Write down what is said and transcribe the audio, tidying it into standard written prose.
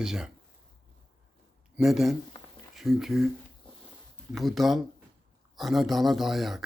Neden? Çünkü bu dal ana dala daha yakın.